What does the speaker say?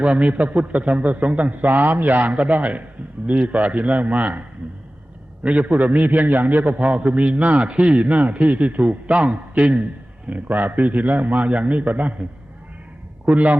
ว่ามีพระพุทธพระธรรมพระสงฆ์ตั้งสามอย่างก็ได้ ดีกว่าที่แล้วมาก หรือจะพูดว่ามีเพียงอย่างเดียวก็พอคือมีหน้าที่ที่ถูกต้องจริงกว่าปีที่แล้วมาอย่างนี้ก็ได้ คุณลอง